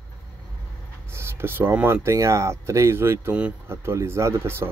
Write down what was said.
Pessoal, mantém a 381 atualizada, pessoal.